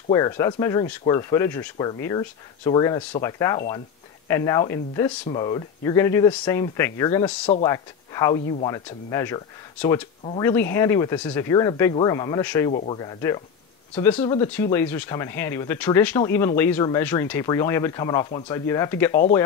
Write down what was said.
Square. So that's measuring square footage or square meters. So we're going to select that one. And now in this mode, you're going to do the same thing. You're going to select how you want it to measure. So what's really handy with this is if you're in a big room, I'm going to show you what we're going to do. So this is where the two lasers come in handy. With a traditional even laser measuring tape where you only have it coming off one side, you'd have to get all the way